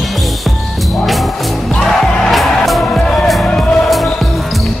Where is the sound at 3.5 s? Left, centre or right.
Centre.